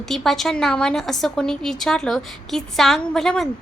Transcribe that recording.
ज्योतिबाच्या नावानं असं कोणी विचारलं की चांग भलं म्हणतात.